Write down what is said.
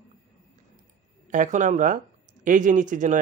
এখন আমরা এই যে নিচে যে 9।